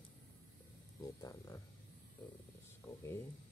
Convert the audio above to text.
Ini tanah, terus kohe.